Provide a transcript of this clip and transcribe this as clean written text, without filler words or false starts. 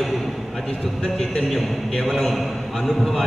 అది శుద్ధ చైతన్యం, కేవలం అనుభవాన్ని.